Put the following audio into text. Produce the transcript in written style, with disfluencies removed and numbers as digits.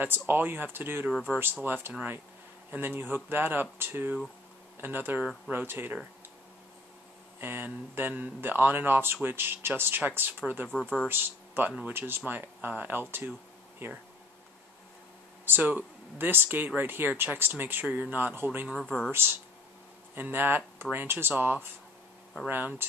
That's all you have to do to reverse the left and right. And then you hook that up to another rotator. And then the on and off switch just checks for the reverse button, which is my L2 here. So this gate right here checks to make sure you're not holding reverse, and that branches off around.